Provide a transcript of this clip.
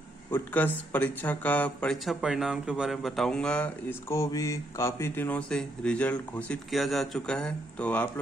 उत्कर्ष परीक्षा का परीक्षा परिणाम के बारे में बताऊंगा। इसको भी काफ़ी दिनों से रिजल्ट घोषित किया जा चुका है, तो आप लोग।